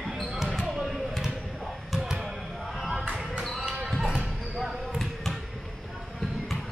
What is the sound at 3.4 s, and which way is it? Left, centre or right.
Basketball bounce, centre.